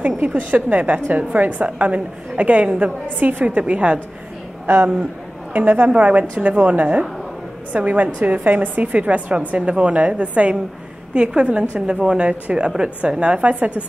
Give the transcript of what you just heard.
I think people should know better. For example, I mean, again, the seafood that we had. In November, I went to Livorno. So we went to famous seafood restaurants in Livorno, the equivalent in Livorno to Abruzzo. Now, if I said to